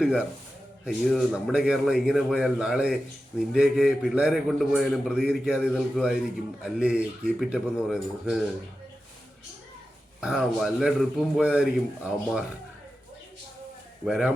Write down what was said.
അയ്യോ, നമ്മുടെ കേരളം ഇങ്ങനെ പോയാൽ നാളെ നിന്റെയൊക്കെ പിള്ളേരെ കൊണ്ടുപോയാലും പ്രതികരിക്കാതെ നിൽക്കുമായിരിക്കും അല്ലേ? Keep it up എന്ന് പറയുന്നത്. ആ വല്ല ട്രിപ്പും പോയതായിരിക്കും അവന്മാർ. വരാൻ.